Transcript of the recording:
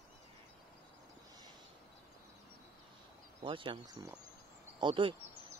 我要讲什么？哦，对。